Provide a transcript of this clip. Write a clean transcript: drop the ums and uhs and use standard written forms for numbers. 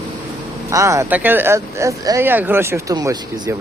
А, так а як гроші в тумбочці з'являються?